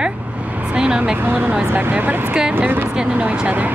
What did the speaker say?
So, you know, making a little noise back there, but it's good. Everybody's getting to know each other.